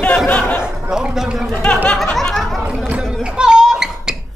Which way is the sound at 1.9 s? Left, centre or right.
Centre.